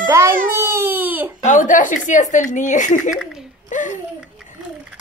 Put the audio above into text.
Гони! А у Даши все остальные.